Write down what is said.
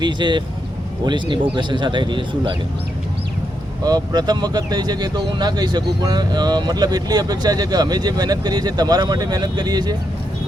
છે, પોલીસની બહુ પ્રશંસા થઈ રહી છે, શું લાગે? પ્રથમ વખત થઈ છે કે તો હું ના કહી શકું, પણ મતલબ એટલી અપેક્ષા છે કે અમે જે મહેનત કરીએ છીએ, તમારા માટે મહેનત કરીએ છીએ.